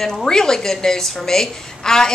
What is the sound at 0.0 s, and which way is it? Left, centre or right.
A woman's voice, centre.